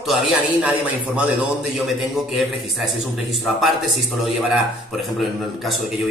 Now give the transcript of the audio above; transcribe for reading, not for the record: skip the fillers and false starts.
Todavía a mí nadie me ha informado de dónde yo me tengo que registrar, si es un registro aparte, si esto lo llevará, por ejemplo, en el caso de que yo